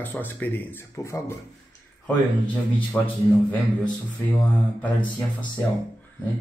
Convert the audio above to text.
A sua experiência, por favor. Olha, no dia 24 de novembro eu sofri uma paralisia facial, né?